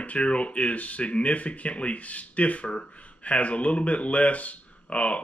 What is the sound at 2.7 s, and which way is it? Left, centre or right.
Speech, left.